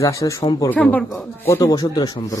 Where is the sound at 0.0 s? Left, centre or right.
Left.